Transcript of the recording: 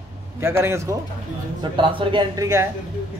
क्या करेंगे इसको? तो ट्रांसफर की एंट्री क्या है?